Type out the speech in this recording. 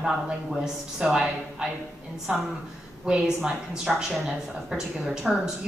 Not a linguist, so I in some ways my construction of particular terms.